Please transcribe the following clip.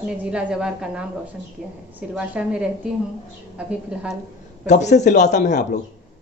अपने जिला जवार का नाम रोशन किया है। सिलवासा में रहती हूँ अभी फ़िलहाल। कब से सिलवासा में हैं आप लोग?